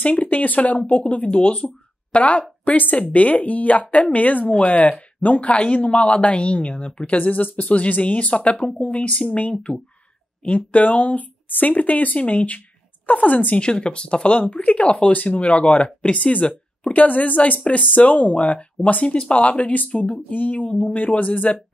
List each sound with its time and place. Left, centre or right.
0.0 s speech: left
1.0 s speech: left
2.6 s speech: left
5.5 s speech: left
8.5 s speech: left
10.4 s speech: left
13.6 s speech: left
14.4 s speech: left
14.9 s speech: left
16.8 s speech: left
20.1 s speech: left
21.5 s speech: left